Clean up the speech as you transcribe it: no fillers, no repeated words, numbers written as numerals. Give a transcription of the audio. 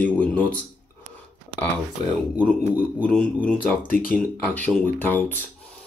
Will not have wouldn't have taken action without.